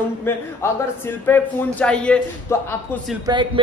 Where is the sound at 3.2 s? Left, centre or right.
Centre.